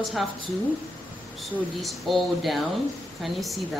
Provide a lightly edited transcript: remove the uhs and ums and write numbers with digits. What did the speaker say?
Just have to sew this all down. Can you see that?